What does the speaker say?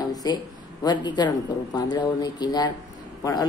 વિશે વર્ગીકરણ કરો. પાંદડાઓની કિનાર પણ.